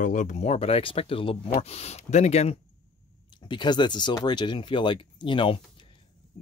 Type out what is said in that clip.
A little bit more, but I expected a little bit more. Then again, because that's a Silver Age, I didn't feel like, you know,